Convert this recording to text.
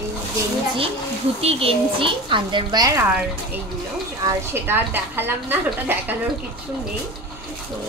গেঞ্জি, ধুতি, গেঞ্জি, আন্ডারওয়্যার আর এইগুলো। আর সেটা আর দেখালাম না, ওটা দেখানোর কিছু নেই। তো।